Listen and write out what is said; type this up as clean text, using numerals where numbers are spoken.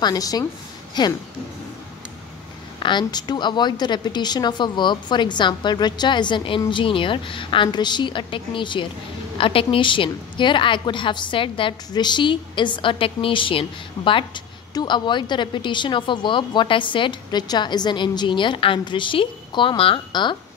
Punishing him. And to avoid the repetition of a verb, for example, Richa is an engineer and Rishi a technician. Here I could have said that Rishi is a technician, but to avoid the repetition of a verb, what I said, Richa is an engineer and Rishi, comma, a